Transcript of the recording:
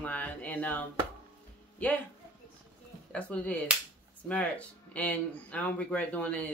Line. And yeah, that's what it is. It's marriage. And I don't regret doing any.